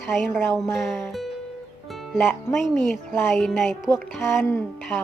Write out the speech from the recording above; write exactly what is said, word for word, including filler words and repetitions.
ใช้เรามา และไม่มีใครในพวกท่านท